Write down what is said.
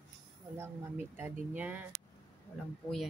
Walang mami daddy niya. Walang kuya.